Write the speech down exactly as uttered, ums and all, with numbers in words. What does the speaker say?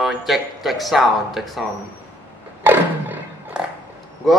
Cek cek sound, cek sound. Gua.